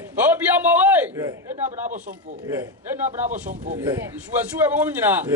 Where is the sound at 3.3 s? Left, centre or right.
Right.